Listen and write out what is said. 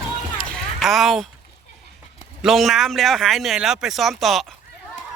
เอา ลงน้ำแล้วหายเหนื่อยแล้วไปซ้อมต่อ